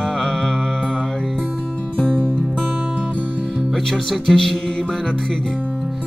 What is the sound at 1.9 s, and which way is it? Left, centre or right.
Music, left.